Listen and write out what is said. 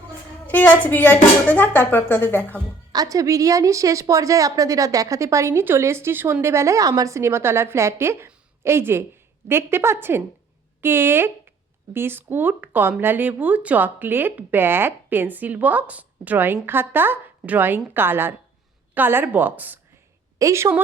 ঠিক আছে, বিরিয়ানিটা হতে থাক, তারপর আপনাদের দেখাবো। আচ্ছা, বিরিয়ানি শেষ পর্যায়ে আপনাদের আর দেখাতে পারিনি, চলে এসেছি সন্ধেবেলায় আমার সিনেমাতলার ফ্ল্যাটে। এই যে দেখতে পাচ্ছেন, কেক, বিস্কুট, কমলা লেবু, chocolate, bag, pencil box, drawing খাতা, drawing colour, colour box, এই সমস্ত।